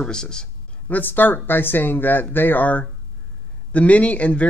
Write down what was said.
Services. Let's start by saying that they are the many and